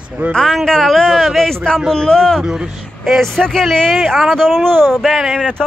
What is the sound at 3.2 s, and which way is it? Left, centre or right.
Speech, centre.